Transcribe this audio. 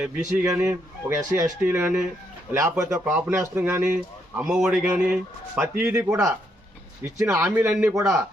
BC కానీ, ఒక SC ఎస్టీలు కానీ, లేకపోతే కాపు నేస్తం కానీ, అమ్మఒడి కానీ, ప్రతీది కూడా ఇచ్చిన హామీలన్నీ కూడా.